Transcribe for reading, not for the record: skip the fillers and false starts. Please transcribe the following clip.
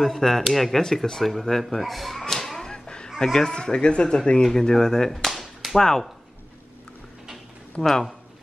With that, yeah, I guess you could sleep with it, but I guess that's a thing you can do with it. Wow. Wow.